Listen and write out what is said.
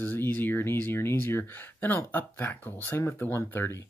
Is easier and easier and easier. Then I'll up that goal. Same with the 130.